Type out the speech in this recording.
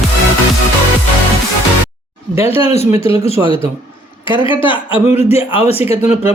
Delta news మిత్రులకు స్వాగతం. కరకట్ట అభివృద్ధి ఆవశ్యకతను.